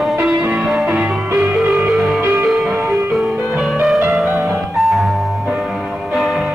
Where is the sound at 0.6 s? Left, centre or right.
Centre.